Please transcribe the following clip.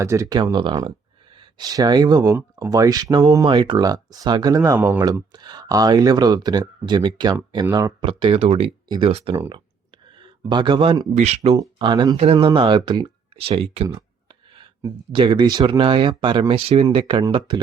ആചരിക്കാവുന്നതാണ്. ശൈവവും വൈഷ്ണവവുമായിട്ടുള്ള സകല നാമങ്ങളും ആയില്യവ്രതത്തിന് ജപിക്കാം എന്ന പ്രത്യേകത കൂടി ഈ ദിവസത്തിനുണ്ട്. ഭഗവാൻ വിഷ്ണു അനന്തനെന്ന നാമത്തിൽ ശയിക്കുന്നു. ജഗദീശ്വരനായ പരമശിവന്റെ കണ്ഠത്തിലും.